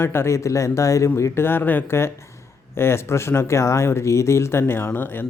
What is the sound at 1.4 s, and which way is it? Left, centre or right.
A man's voice, left.